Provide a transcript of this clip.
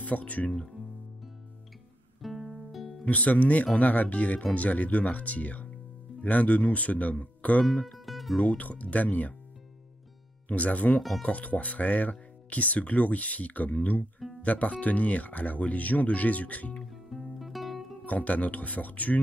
Fortune. Nous sommes nés en Arabie, répondirent les deux martyrs. L'un de nous se nomme Côme, l'autre Damien. Nous avons encore trois frères qui se glorifient comme nous d'appartenir à la religion de Jésus-Christ. Quant à notre fortune,